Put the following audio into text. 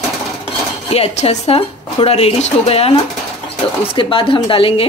ये अच्छा सा थोड़ा रेडिश हो गया ना, तो उसके बाद हम डालेंगे।